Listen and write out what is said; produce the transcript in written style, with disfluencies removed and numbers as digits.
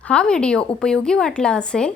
हा व्हिडिओ उपयोगी वाटला असेल.